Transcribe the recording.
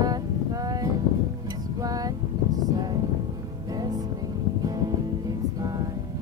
Happens when you say you miss me. It's my.